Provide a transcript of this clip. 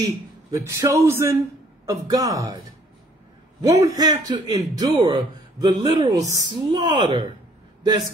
The chosen of God won't have to endure the literal slaughter that's